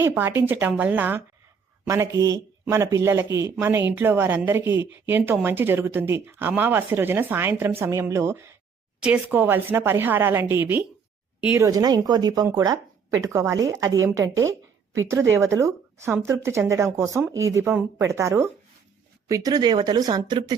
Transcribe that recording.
పాటించటం వలన మనకి, మన పిల్లలకి, మన ఇంట్లో వారందరికీ ఎంతో మంచి జరుగుతుంది. అమావాస్య రోజున సాయంత్రం సమయంలో చేసుకోవాల్సిన పరిహారాలండి ఇవి. ఈ రోజున ఇంకో దీపం కూడా పెట్టుకోవాలి. అది ఏమిటంటే పితృదేవతలు సంతృప్తి చెందడం కోసం ఈ దీపం పెడతారు. పితృదేవతలు సంతృప్తి.